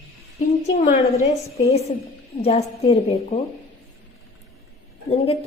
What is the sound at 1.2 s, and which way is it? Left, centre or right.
A woman's voice, left.